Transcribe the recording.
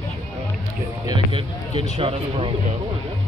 Get a good shot of the Bronco.